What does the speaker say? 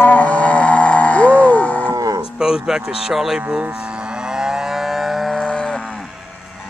Woo! This goes back to Charolais Bulls.